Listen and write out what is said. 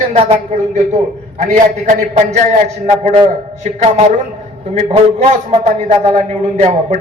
दादांकडून देतो आणि या ठिकाणी पंजा या चिन्हापुढं शिक्का मारून तुम्ही भरघोस मतांनी दादाला निवडून द्यावं.